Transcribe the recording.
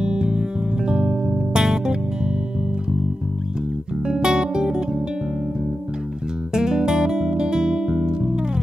(no speech)